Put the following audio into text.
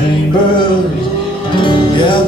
Chambers. Yeah.